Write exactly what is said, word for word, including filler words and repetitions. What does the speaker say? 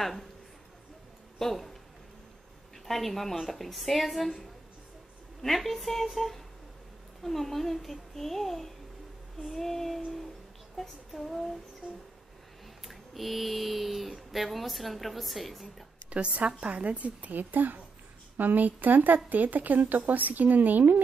Bom, tá ali mamando a princesa. Né, princesa? Tá mamando um tetê? É, que gostoso. E daí eu vou mostrando pra vocês, então. Tô sapada de teta. Mamei tanta teta que eu não tô conseguindo nem me